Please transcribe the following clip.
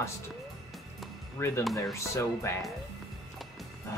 Rhythm there so bad.